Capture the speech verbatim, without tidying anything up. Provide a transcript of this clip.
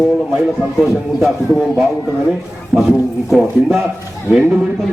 మహిళ సంతోషంగా ఉంటే ఆ కుటుంబం బాగుంటుందని పసుపు కుంకుమ కింద రెండు విడతలు.